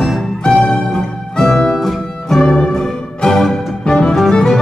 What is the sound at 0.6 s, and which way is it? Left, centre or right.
Music, centre.